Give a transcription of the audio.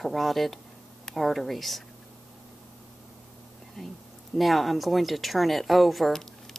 Carotid arteries. Okay. Now I'm going to turn it over.